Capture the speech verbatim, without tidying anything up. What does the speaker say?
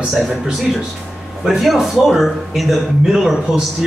Segment procedures. But if you have a floater in the middle or posterior